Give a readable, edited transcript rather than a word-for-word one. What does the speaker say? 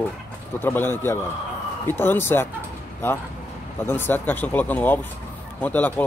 Tô trabalhando aqui agora. E tá dando certo, tá? Tá dando certo que elas estão colocando ovos. Ontem ela colocou.